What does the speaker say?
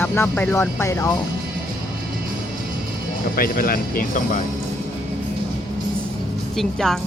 อาบน้ำไปร้อนไปแล้ว ก็ไปจะไปรันเพลงช่วงบ่าย จริงจัง.